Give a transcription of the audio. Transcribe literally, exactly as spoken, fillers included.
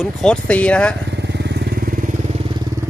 โค้ด C นะฮะ